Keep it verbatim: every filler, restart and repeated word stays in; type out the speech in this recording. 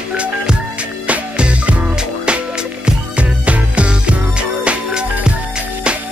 (no speech)